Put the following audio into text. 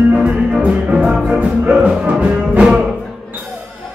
Me when it comes to love is love.